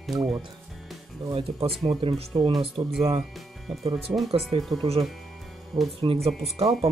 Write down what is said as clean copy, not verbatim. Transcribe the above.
Вот. Давайте посмотрим, что у нас тут за операционка стоит. Тут уже родственник запускал.